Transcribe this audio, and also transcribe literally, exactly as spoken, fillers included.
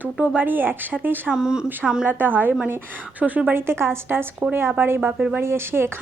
দুটো বাড়ি একসাথেই সামলাতে হয়, মানে শ্বশুর বাড়িতে কাজ টাজ করে আবার এই বাপের বাড়ি এসে।